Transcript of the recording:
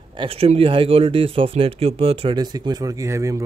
Extremely high quality soft net के ऊपर thread sequence work की हैवी।